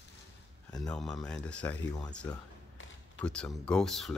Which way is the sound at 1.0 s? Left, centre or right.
Centre.